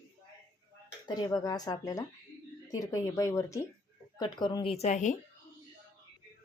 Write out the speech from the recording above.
तर हे बघा, असं आपल्याला तिरकं हे बाईवरती कट करून घ्यायचं आहे.